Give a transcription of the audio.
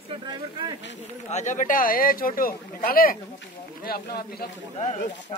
आजा बेटा, ये छोटू निकाले। अपना आदमी सब।